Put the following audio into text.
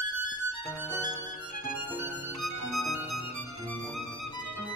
(no speech)